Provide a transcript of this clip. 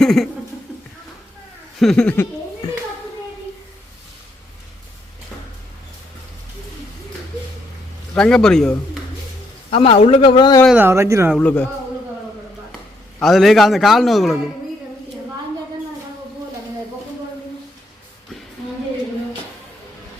ரங்கப்பரியோ? ஆமாம், உள்ளுக்கு அப்புறம் தான் ரஞ்சினா உள்ளுக்கு. அதில் அந்த கால் நோவு உங்களுக்கு.